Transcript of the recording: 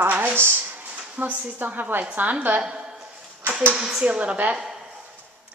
Garage. Most of these don't have lights on, but hopefully you can see a little bit.